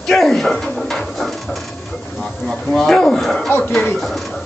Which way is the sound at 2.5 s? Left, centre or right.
Centre.